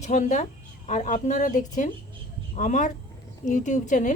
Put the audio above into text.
ছন্দা, আর আপনারা দেখছেন আমার ইউটিউব চ্যানেল।